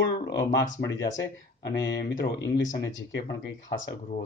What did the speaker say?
Marks મળી જશે. અને મિત્રો, ઇંગ્લિશ અને જીકે પણ કંઈ ખાસ અઘરું.